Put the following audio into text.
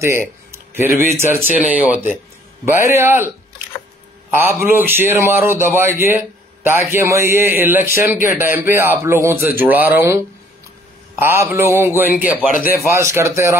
हैं, फिर भी चर्चे नहीं होते। बहरहाल आप लोग शेर मारो दबा के, ताकि मैं ये इलेक्शन के टाइम पे आप लोगों से जुड़ा रहूं, आप लोगों को इनके पर्दे फाश करते रहा।